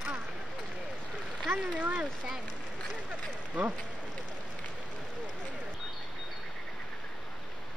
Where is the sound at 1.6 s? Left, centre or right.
Right.